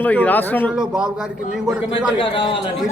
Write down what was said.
ఈ రాష్ట్రంలో బాబు గారికి మేము కూడా ముఖ్యమంత్రిగా కావాలని.